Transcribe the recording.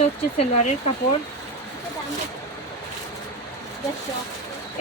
হচ্ছে সালোয়ারের কাপড়। 150।